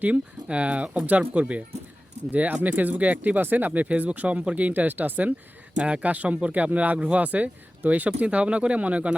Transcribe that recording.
Team observe করবে যে আপনি ফেসবুকে অ্যাক্টিভ আছেন, আপনি ফেসবুক সম্পর্কে ইন্টারেস্ট আছেন, কাজ সম্পর্কে আপনার আগ্রহ আছে। তো এইসব চিন্তা ভাবনা করে মনে করেন।